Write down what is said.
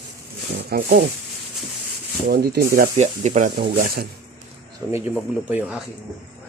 Kangkong. So, andito yung tilapia, hindi pa natin hugasan. So, medyo magulo pa yung aking.